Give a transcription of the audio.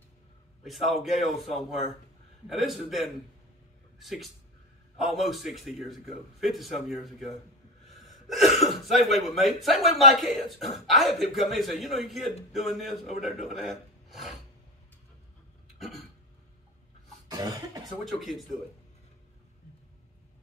We saw Gail somewhere. Now this has been almost 60 years ago, 50-some years ago. Same way with me. Same way with my kids. I have people come in and say, you know your kid doing this, over there doing that. So what your kids doing?